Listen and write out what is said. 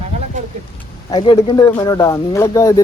അതൊക്കെ എടുക്കണ്ടേ മനോട്ടാ? നിങ്ങളൊക്കെ.